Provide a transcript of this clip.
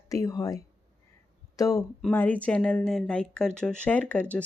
હોય તો મારી ચેનલને લાઈક કરજો, શેર કરજો.